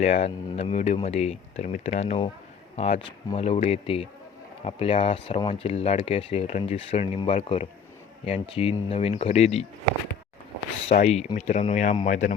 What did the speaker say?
आपल्या नवीन व्हिडिओमध्ये. तर मित्रांनो, आज मलवडे येथे आपल्या सर्वांचे लाडके असे रणजित सर निंबाळकर यांची नवीन खरेदी साई मित्रांनो या मैदानामध्ये.